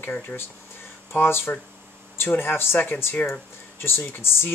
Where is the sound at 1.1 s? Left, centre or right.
Left.